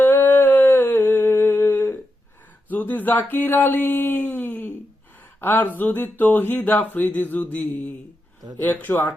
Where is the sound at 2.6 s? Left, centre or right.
Left.